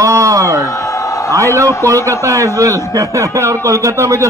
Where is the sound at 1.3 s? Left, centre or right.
Right.